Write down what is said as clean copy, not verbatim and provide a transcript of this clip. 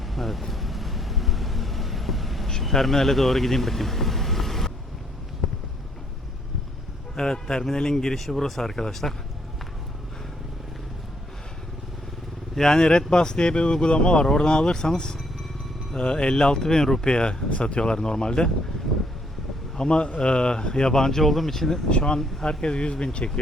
Evet. Şu terminale doğru gideyim bakayım. Evet, terminalin girişi burası arkadaşlar. Yani Redbus diye bir uygulama var. Oradan alırsanız 56 bin rupiye satıyorlar normalde. Ama yabancı olduğum için şu an herkes 100 bin çekiyor.